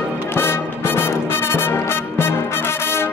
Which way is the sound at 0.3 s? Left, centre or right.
Left.